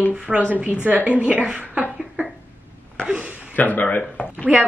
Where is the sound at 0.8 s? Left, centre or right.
Right.